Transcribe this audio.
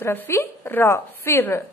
Ra, fir.